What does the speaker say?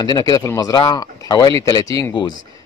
عندنا كده في المزرعة حوالي 30 جوز.